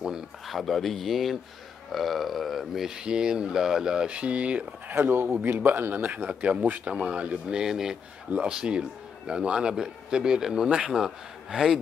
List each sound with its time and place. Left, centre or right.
0.5 s speech: centre
3.0 s a man's voice: centre
4.9 s a man's voice: right; by 11.8 s centre